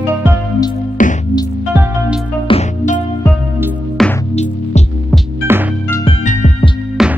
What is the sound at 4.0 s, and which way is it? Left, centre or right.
Music, centre.